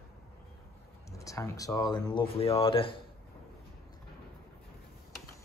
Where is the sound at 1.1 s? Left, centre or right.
Centre.